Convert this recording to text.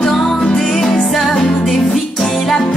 Dans des heures, des vies qu'il a.